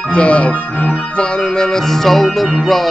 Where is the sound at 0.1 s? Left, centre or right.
Left.